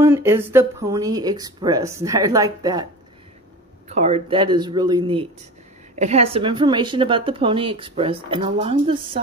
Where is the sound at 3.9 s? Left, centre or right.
Centre.